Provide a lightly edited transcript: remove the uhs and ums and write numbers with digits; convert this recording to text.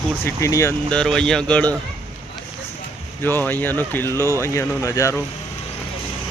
સિટીની અંદર અહીંયા આગળ જો અહીંયાનો કિલ્લો, અહીંયાનો નજારો.